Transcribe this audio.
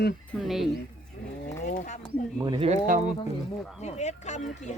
นี่ มื้อนี้ 11 ค่ำ 11 ค่ำขี้